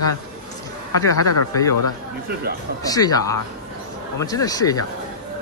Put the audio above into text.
看，它这个还带点肥油的，你试试啊。试一下啊，我们真的试一下。